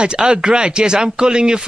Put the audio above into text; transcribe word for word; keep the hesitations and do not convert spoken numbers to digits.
Oh, great. Yes, I'm calling you.